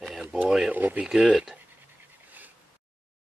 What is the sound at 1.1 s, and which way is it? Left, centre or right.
Speech, centre.